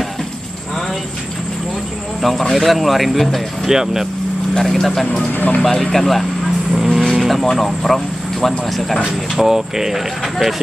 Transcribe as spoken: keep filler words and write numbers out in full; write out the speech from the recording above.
Nongkrong itu kan ngeluarin duit ya. Iya benar. Sekarang kita pengen membalikan lah. Hmm. Kita mau nongkrong cuman menghasilkan duit. Oke, oke.